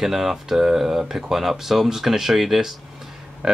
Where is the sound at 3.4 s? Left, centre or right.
Centre.